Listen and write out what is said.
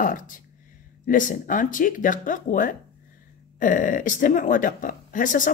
Art. Listen and check، دقق و استمع ودقق. هسه.